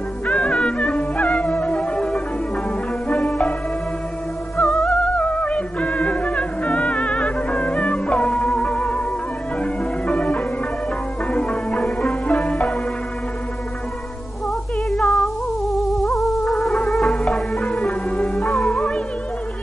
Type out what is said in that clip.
可見老。